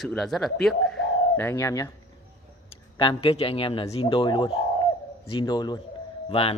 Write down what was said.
Sự là rất là tiếc. Đấy anh em nhé. Cam kết cho anh em là zin đôi luôn, zin đôi luôn. Và.